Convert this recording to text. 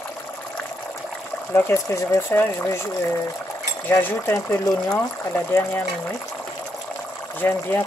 Alors, qu'est-ce que je vais faire? J'ajoute un peu l'oignon à la dernière minute. J'aime bien.